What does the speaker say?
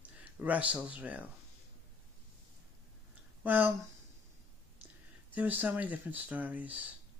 Russellsville. Well, there were so many different stories.